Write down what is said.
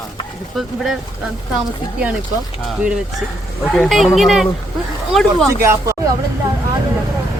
ഇതിപ്പോ ഇവിടെ താമസിക്കുകയാണ് ഇപ്പൊ വീട് വെച്ച്. ഇങ്ങനെ അങ്ങോട്ട് പോവാം. അവിടെ ആളില്ല.